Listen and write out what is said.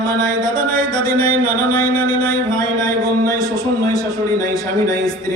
নাই, দাদা নাই, দাদি নাই, নানা নাই, নানি নাই, ভাই নাই, বোন নাই, শ্বশুর নাই, শাশুড়ি নাই, স্বামী নাই, স্ত্রী।